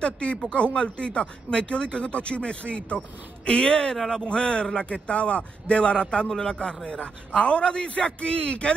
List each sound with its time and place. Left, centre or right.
0.0 s a man's voice: left
6.2 s a man's voice: centre
7.0 s a man's voice: left